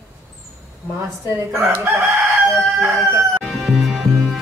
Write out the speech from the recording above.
Master එක මගේ පැත්තේ කියන එක.